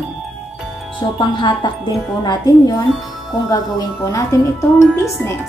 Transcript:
So, panghatak din po natin yon kung gagawin po natin itong business.